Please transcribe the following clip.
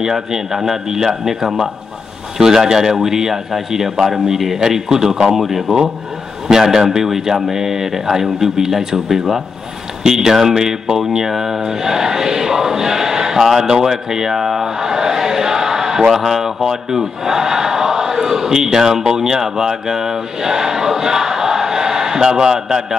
အားဖြင့် ဒါနသီလနေက္ခမကြိုးစားကြတဲ့ဝီရိယအစရှိတဲ့ပါရမီတွေ အဲ့ဒီကုသိုလ်ကောင်းမှုတွေကို မြတ်တံပေးဝေကြမယ်တဲ့။ အာယုံပြုပြီးလိုက်ဆိုပေးပါ။ ဣဒံမေပုံညံအာတဝခယဝဟံဟောတု။ ဣဒံပုံညဘာကံသဗ္ဗတတ္တ